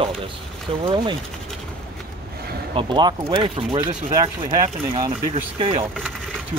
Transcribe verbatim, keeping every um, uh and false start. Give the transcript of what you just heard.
All this. So we're only a block away from where this was actually happening on a bigger scale.